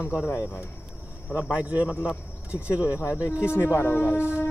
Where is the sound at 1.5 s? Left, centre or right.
Right.